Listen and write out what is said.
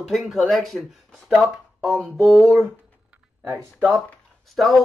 Pink Collection. Stop on ball. Nej, stop. Stop.